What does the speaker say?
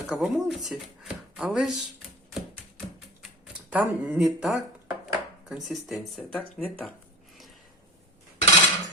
Кавомолці, але ж там не та консистенція, так? Не так.